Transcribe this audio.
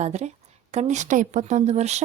ಆದರೆ ಕನಿಷ್ಠ 21 ವರ್ಷ.